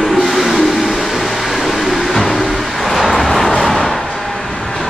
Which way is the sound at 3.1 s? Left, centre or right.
Centre.